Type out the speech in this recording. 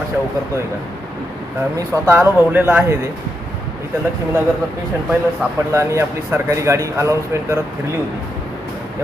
शाहू करतोय का? मी स्वतः अनुभवलेलं आहे ते. इथं लक्ष्मीनगरचा पेशंट पहिलं सापडला आणि आपली सरकारी गाडी अनाऊन्समेंट करत फिरली होती.